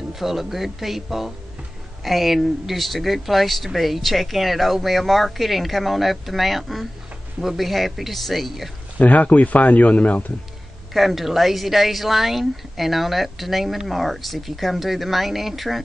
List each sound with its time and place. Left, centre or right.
0.1 s speech: centre
9.0 s speech: left
10.9 s speech: centre